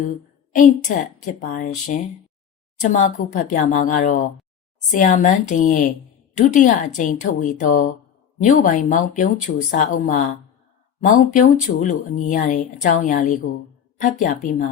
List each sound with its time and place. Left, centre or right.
0.5 s a woman's voice: left